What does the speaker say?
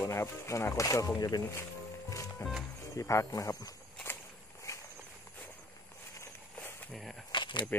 นะครับอนาคตก็คงจะเป็น ที่พักนะครับ นี่ฮะนี่เป็น